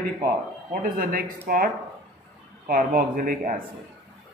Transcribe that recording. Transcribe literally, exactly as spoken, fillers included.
Part. What is the next part? Carboxylic acid.